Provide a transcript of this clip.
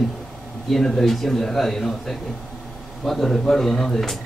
Y tienen otra visión de la radio, ¿no? O sea que, cuántos recuerdos, ¿no? De